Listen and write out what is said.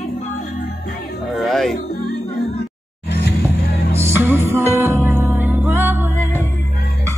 Alright. So far away.